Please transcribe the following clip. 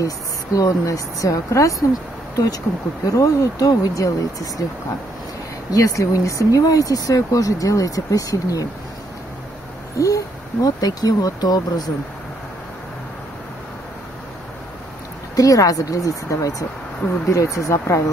Есть склонность к красным точкам, куперозу, то вы делаете слегка. Если вы не сомневаетесь в своей коже, делаете посильнее. И вот таким вот образом. Три раза, глядите, давайте вы берете за правило.